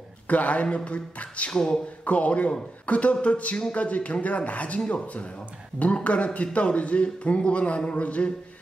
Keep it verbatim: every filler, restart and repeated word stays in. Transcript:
그 아이엠에프 딱 치고 그 어려움, 그때부터 지금까지 경제가 나아진 게 없어요. 물가는 뒤따 오르지 봉급은 안 오르지.